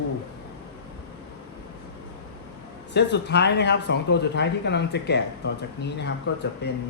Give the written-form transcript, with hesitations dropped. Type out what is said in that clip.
เซตสุดท้ายนะครับ2ตัวสุดท้ายที่กำลังจะแกะต่อจากนี้นะครับ ก็จะเป็น